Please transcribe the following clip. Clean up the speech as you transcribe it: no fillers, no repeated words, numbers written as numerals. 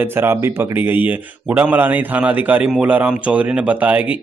शराब भी पकड़ी गई है। गुड़ा मलानी थाना अधिकारी मूलाराम चौधरी ने बताया कि